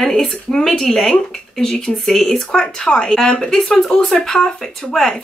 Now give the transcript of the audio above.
And it's midi length, as you can see. It's quite tight, but this one's also perfect to wear if